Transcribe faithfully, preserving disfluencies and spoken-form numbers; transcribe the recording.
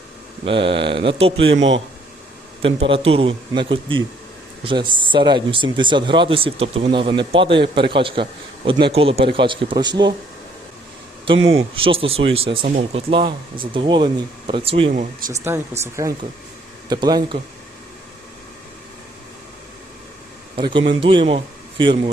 Е, натоплюємо температуру на котлі вже середню сімдесят градусів, тобто вона не падає, перекачка, одне коло перекачки пройшло. Тому, що стосується самого котла, задоволені, працюємо чистенько, сухенько, тепленько. Рекомендуємо фірму.